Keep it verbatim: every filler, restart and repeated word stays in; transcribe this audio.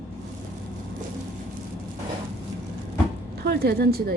털 대잔치다.